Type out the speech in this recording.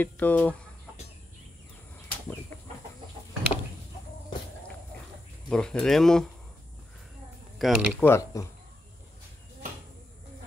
Bueno, procedemos acá a mi cuarto.